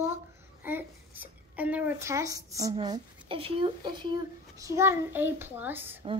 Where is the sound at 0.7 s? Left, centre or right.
Centre.